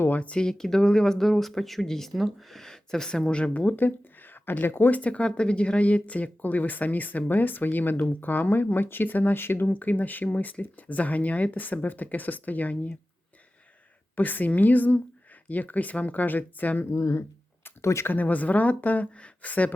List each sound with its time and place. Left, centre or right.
0.1 s speech: left
0.4 s speech: centre; by 3.8 s left
3.8 s speech: left
4.9 s speech: left
9.7 s speech: left
14.2 s speech: left
16.9 s speech: left
18.0 s speech: left